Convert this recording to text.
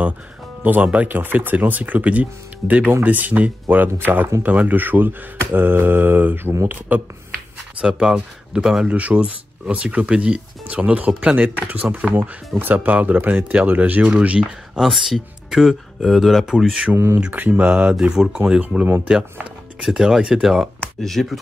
un bac. En fait, c'est l'encyclopédie des bandes dessinées. Voilà, donc ça raconte pas mal de choses. Je vous montre, hop, ça parle de pas mal de choses. L'encyclopédie sur notre planète, tout simplement. Donc ça parle de la planète Terre, de la géologie, ainsi que de la pollution, du climat, des volcans, des tremblements de terre, etc., etc. J'ai plus